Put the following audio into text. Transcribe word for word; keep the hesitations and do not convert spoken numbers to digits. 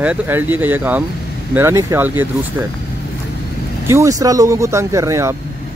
है तो L D A का यह काम मेरा नहीं ख्याल कि ये दुरुस्त है। क्यों इस तरह लोगों को तंग कर रहे हैं आप?